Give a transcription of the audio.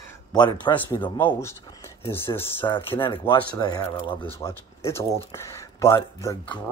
What impressed me the most is this Kinetic watch that I have. I love this watch. It's old, but the